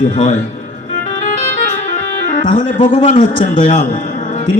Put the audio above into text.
হয়, তাহলে ভগবান হচ্ছেন দয়াল। তিনি।